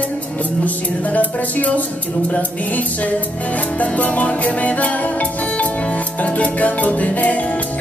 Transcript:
Dos luciérnagas preciosas que alumbran mi ser. Tanto amor que me das, tanto encanto tenés.